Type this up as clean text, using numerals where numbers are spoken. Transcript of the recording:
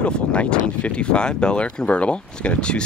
Beautiful 1955 Bel Air convertible. It's got a two